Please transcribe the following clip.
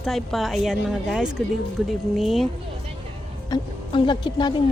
Tayo pa, ayan mga guys, good evening. Ang lagkit natin.